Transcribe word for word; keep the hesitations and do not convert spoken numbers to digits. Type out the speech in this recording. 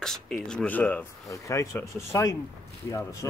X is reserve. Okay, so it's the same the other side.